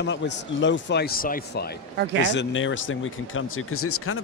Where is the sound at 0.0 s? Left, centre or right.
Left.